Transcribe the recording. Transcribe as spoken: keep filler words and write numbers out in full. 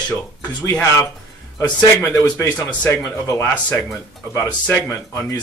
Because we have a segment that was based on a segment of a last segment about a segment on music.